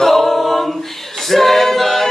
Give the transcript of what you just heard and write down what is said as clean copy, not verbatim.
Все.